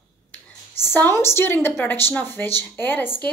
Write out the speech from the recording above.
Sounds during the production of which air escapes.